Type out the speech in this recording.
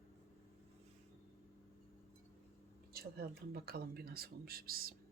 Çataldan bakalım bir nasıl olmuş. Bismillah.